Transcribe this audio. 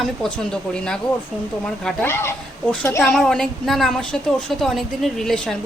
আমি পছন্দ করি না গো ওর ফোন তোমার ঘাটা। ওর সাথে আমার অনেক, না না, আমার সাথে ওর সাথে অনেক দিনের রিলেশান।